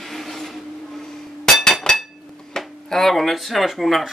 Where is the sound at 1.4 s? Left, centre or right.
Centre.